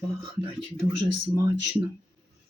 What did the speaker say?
Пахнуть дуже смачно.